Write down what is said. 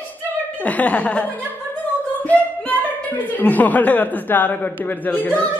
മോളുടെ കുറച്ച് സ്റ്റാറൊക്കെ ഒട്ടി പിടിച്ച്.